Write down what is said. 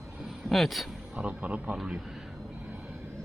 Evet. Parıl parıl parlıyor.